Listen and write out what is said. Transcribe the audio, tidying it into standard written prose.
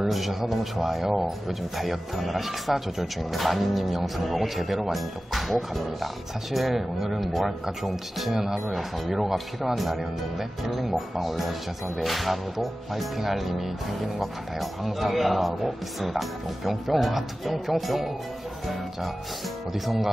올려주셔서 너무 좋아요. 요즘 다이어트 하느라 식사 조절 중인데 마니님 영상 보고 제대로 만족하고 갑니다. 사실 오늘은 뭐랄까 좀 지치는 하루여서 위로가 필요한 날이었는데 힐링 먹방 올려주셔서 내일 하루도 화이팅할 힘이 생기는 것 같아요. 항상 응원하고 있습니다. 뿅뿅뿅 하트 뿅뿅뿅. 자, 어디선가.